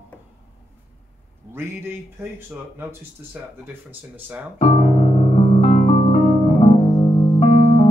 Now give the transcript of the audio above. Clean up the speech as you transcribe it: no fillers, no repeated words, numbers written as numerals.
Reed EP, so notice the difference in the sound.